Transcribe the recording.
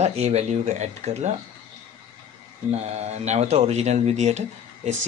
ඒ value එක add කරලා නැවත ඔරිජිනල් විදියට.